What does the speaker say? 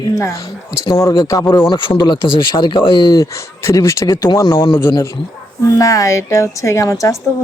না। আচ্ছা, তোমার কাপড়ে অনেক সুন্দর লাগতেছে। শাড়ি, এই থ্রি পিসটা কি তোমার না অন্যজনের? না, এটা হচ্ছে গিয়ে আমার চাচাতো।